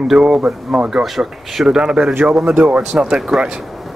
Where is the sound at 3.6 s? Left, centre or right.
Centre.